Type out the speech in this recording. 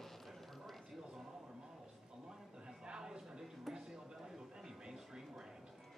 For great deals on all our models, a lineup that has the highest predicted resale value of any mainstream brand.